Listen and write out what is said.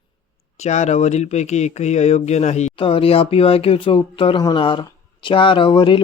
चार, वरीलपैकी एकही अयोग्य नाही. तर या PYQचं उत्तर होणार चार, वरील.